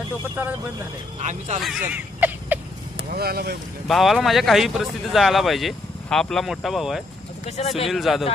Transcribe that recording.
डोकं चालायचं बंद झालंय. आम्ही चालू. भावाला माझ्या काही परिस्थितीत जायला पाहिजे. हा आपला मोठा भाऊ आहे सुनील जाधव.